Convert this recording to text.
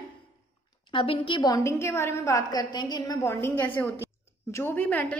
अब इनकी बॉन्डिंग के बारे में बात करते हैं कि इनमें बॉन्डिंग कैसे होती है। जो भी मेटल।